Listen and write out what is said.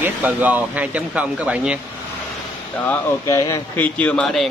Pro 2.0 các bạn nha. Đó, ok ha. Khi chưa mở đèn.